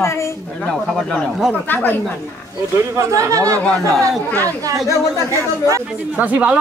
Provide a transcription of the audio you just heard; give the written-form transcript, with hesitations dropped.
নাও, খাবারটা নাও। চাষি ভালো।